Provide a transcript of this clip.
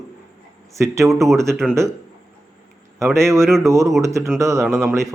Sit out കൊടുത്തിട്ടുണ്ട്. അവിടെ ഒരു ഡോർ കൊടുത്തിട്ടുണ്ട്. അതാണ് നമ്മൾ ഈ